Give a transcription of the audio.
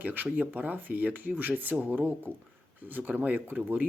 Якщо є парафії, які вже цього року, зокрема як Криворіжжя,